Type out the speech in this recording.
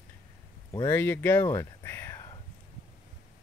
Where are you going?